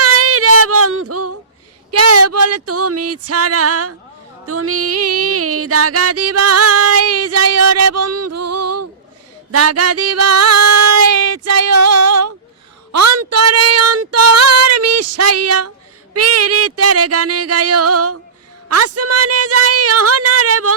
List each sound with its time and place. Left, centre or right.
0.0 s female singing: right
1.9 s a sound: right
4.4 s music: right
9.5 s female singing: right
16.1 s speech: right